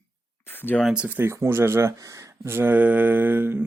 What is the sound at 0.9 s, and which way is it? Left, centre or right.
Speech, centre.